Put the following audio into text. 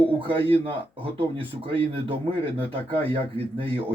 Готовність України до миру не така, як від неї.